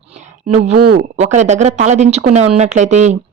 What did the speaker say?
నువ్వు ఒకరి దగ్గర తలదించుకునే ఉన్నట్లయితే.